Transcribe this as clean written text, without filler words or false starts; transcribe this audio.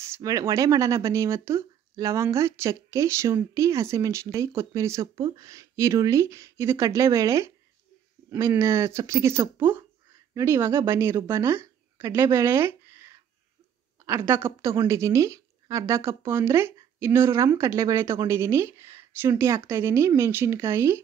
ವಡೆ ಮಾಡೋಣ ಬನ್ನಿ ಇವತ್ತು. ಲವಂಗ, ಚಕ್ಕೆ, ಶುಂಠಿ, ಹಸಿಮೆಣ್ಸಿನ್ಕಾಯಿ, ಕೊತ್ತಂಬರಿ ಸೊಪ್ಪು, ಈರುಳ್ಳಿ, ಇದು ಕಡಲೆಬೇಳೆ, ಸಬ್ಸಿಗೆ ಸೊಪ್ಪು. ನೋಡಿ ಇವಾಗ ಬನ್ನಿ ರುಬ್ಬನ. ಕಡಲೆಬೇಳೆ ಅರ್ಧ ಕಪ್ ತೊಗೊಂಡಿದ್ದೀನಿ. ಅರ್ಧ ಕಪ್ಪು ಅಂದರೆ 200 ಗ್ರಾಮ್ ಕಡಲೆಬೇಳೆ ತೊಗೊಂಡಿದ್ದೀನಿ. ಶುಂಠಿ ಹಾಕ್ತಾಯಿದ್ದೀನಿ, ಮೆಣಸಿನ್ಕಾಯಿ.